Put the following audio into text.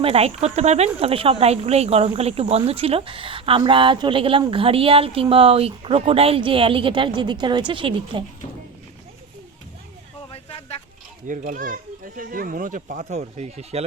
Ride করতে পারবেন, তবে সব রাইডগুলো এই গরমকালে একটু বন্ধ ছিল। আমরা চলে গেলাম ঘড়িয়াল কিংবা ওই ক্রোকোডাইল যে অ্যালিগেটার যে দিকটা রয়েছে সেই দিকটায়। এর গল্প মনে হচ্ছে পাথর, সেই শিয়ালের।